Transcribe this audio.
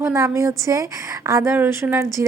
এখন আমি হচ্ছে আদা রসুন আর জিরা।